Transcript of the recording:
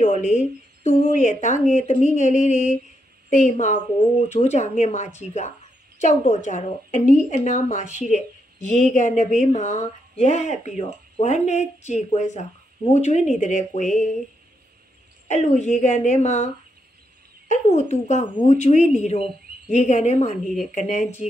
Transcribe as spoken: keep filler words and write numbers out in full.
တော့လေ သူတို့ရဲ့သားငယ်သမီးငယ်လေးတွေသေမှာကို ကြိုးကြာငှက်မကြီးကကြောက်တော့ကြတော့ အနီးအနားမှာရှိတဲ့ရေကန်နဘေးမှာရပ်ပြီးတော့ ဝမ်းနည်းကြေကွဲစွာငိုကြွေးနေတဲ့ကွယ်။ အဲ့လိုရေကန်ထဲမှာ အဲ့လိုသူကငိုကြွေးနေတော့ ရေကန်ထဲမှာနေတဲ့ကနန်းကြီး